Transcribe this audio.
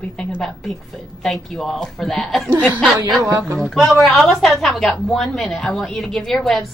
Be thinking about Bigfoot. Thank you all for that. Oh, you're welcome. Well, we're almost out of time. We got 1 minute. I want you to give your website.